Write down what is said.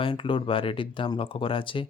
Point load বা রেডির দাম লক্ষ্য করা আছে।